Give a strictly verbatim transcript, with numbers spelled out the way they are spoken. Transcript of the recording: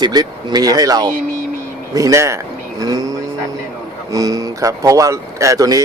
สิบ ลิตรมีให้เรา มีมีมี มีแน่ มีคืนบริษัทแน่นอนครับ อืมครับ เพราะว่าแอร์ตัวนี้